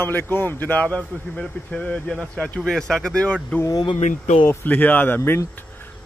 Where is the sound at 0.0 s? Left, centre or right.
Left.